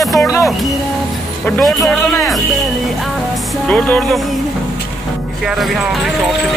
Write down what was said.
तोड़ दो और डोर तोड़ दो ना यार, डोर तोड़ दो यार। अभी हम अपनी शॉप से।